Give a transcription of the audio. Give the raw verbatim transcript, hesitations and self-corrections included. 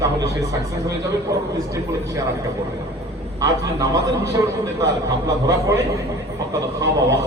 তাহলে সে সাকসেস হয়ে যাবে, পরবর্তী স্টেপগুলোতে সে আর আটকা পড়বে না। আর যদি নামাজের হিসাবের মধ্যে তার ঘাপলা ধরা পড়ে, ফাকাদ খাবা।